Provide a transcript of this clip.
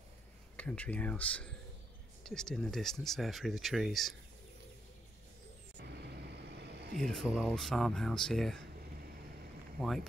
Country house just in the distance there through the trees. Beautiful old farmhouse here. White